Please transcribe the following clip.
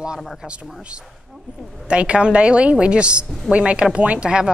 A lot of our customers. They come daily. We make it a point to have